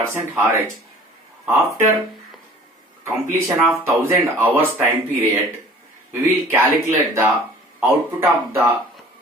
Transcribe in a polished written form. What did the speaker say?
RH. After completion of 1000 hours time period, we will calculate the output of the